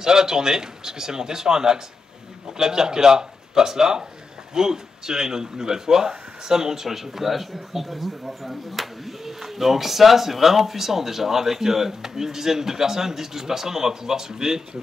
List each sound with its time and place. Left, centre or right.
0.0 s speech: centre